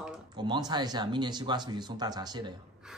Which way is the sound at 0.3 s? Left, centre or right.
Centre.